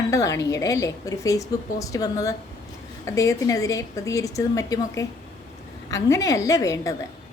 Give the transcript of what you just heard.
കണ്ടതാണ് ഈയിടെ അല്ലേ ഒരു ഫേസ്ബുക്ക് പോസ്റ്റ് വന്നത്, അദ്ദേഹത്തിനെതിരെ പ്രതികരിച്ചതും മറ്റുമൊക്കെ. അങ്ങനെയല്ല വേണ്ടത്.